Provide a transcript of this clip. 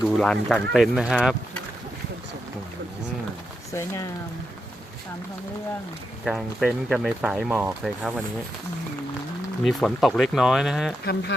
ดูลานกางเต็นท์นะครับ สวยงาม ตามท้องเรื่อง กางเต็นท์กันในสายหมอกเลยครับวันนี้ มีฝนตกเล็กน้อยนะฮะ ทำ